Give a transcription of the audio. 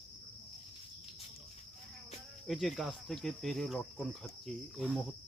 এই যে গাছ থেকে পেরে লটকন খাচ্ছি এই মুহূর্তে।